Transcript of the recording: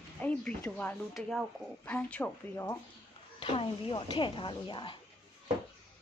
အဲ့ဗီဒိုကလူတစ်ယောက်ကိုဖမ်းချုပ်ပြီးတော့ထိုင်ပြီးတော့ထည့်ထားလို့ရတယ်။